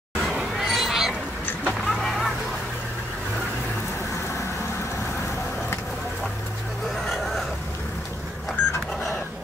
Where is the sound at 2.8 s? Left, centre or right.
Centre.